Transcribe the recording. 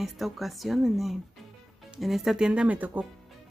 Esta ocasión en esta tienda me tocó.